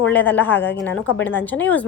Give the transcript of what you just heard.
ಒಳ್ಳೆಯದಲ್ಲ, ಹಾಗಾಗಿ ನಾನು ಕಬ್ಬಿಣದ ಹಂಚನ್ನು ಯೂಸ್.